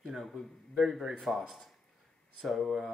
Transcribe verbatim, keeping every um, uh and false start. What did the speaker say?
you know, very, very fast. So. Uh,